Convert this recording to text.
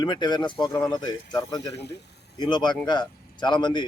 Helmet awareness programme అన్నది జరపడం జరిగింది. దీనిలో భాగంగా చాలామంది.